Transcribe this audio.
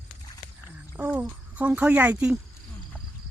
โอ้ ของเขาใหญ่จริง